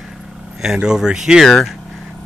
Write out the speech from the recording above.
And over here